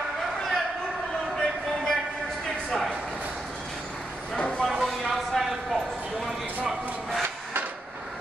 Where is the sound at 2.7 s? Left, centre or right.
Centre.